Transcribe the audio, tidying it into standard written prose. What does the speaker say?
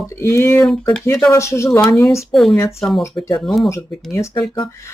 И какие-то ваши желания исполнятся, может быть, одно, может быть, несколько.